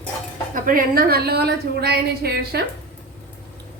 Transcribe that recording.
അപ്പോൾ എണ്ണ നല്ലപോലെ ചൂടായതിന് ശേഷം.